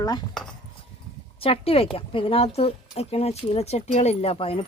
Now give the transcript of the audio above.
ചട്ടി വയ്ക്കാം. അപ്പം ഇതിനകത്ത് വയ്ക്കണ ചീനച്ചട്ടികളില്ല. അപ്പം അതിന്.